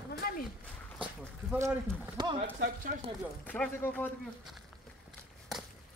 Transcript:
همین. تو فراری کنی. ها. سب چشم بیا. چشم کن فاطمه بیا.